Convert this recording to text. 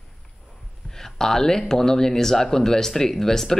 Ale, ponovljeni zakon 23, 21.